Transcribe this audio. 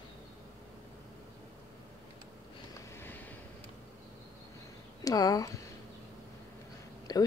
Aw. I